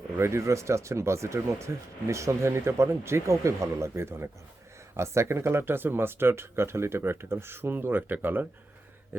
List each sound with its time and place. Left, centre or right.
0.2 s speech: right